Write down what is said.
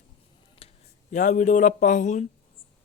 या व्हिडिओला पाहून.